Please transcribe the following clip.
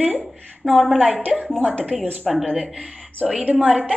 நார்மலாயிட்டு முகத்துக்கு யூஸ் பண்ணுறது. ஸோ இது மாதிரி தான்.